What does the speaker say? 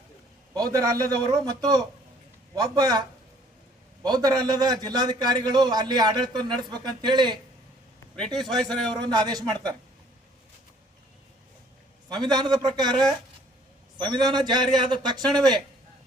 ಬೌದ್ಧರಲ್ಲದವರು ಮತ್ತು ಒಬ್ಬ ಬೌದ್ಧರಲ್ಲದ ಜಿಲ್ಲಾಧಿಕಾರಿಗಳು ಅಲ್ಲಿ ಆಡಳಿತವನ್ನು ನಡೆಸ್ಬೇಕಂತ ಹೇಳಿ ಬ್ರಿಟಿಷ್ ವೈಸರಾಯ್ ಅವರು ಒಂದು ಆದೇಶ ಮಾಡ್ತಾರೆ. ಸಂವಿಧಾನದ ಪ್ರಕಾರ ಸಂವಿಧಾನ ಜಾರಿಯಾದ ತಕ್ಷಣವೇ.